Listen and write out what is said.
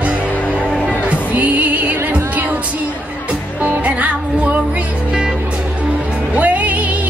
Feeling guilty and I'm worried. Way.